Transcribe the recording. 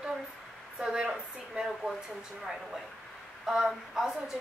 So they don't seek medical attention right away. Also,